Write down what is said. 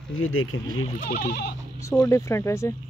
ये देखें, ये भी छोटी। सो डिफरेंट वैसे।